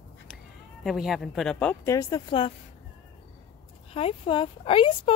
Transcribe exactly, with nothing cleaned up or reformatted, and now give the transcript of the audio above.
That we haven't put up. Oh, there's the Fluff. Hi, Fluff. Are you supposed